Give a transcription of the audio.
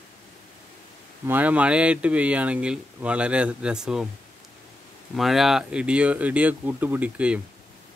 മഴ മഴയായിട്ട് പെയ്യുകയാണെങ്കിൽ വളരെ രസവും, മഴ ഇടിയെ കൂട്ടുപിടിക്കുകയും.